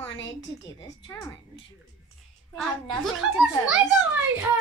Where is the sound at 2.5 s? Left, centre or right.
Centre.